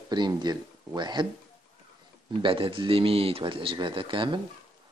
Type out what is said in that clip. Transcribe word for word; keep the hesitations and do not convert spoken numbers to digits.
Prime ديال واحد. من بعد هاد ال limite وهاد العجب هذا كامل.